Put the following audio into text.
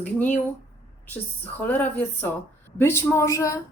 Zgnił, czy cholera wie co. Być może.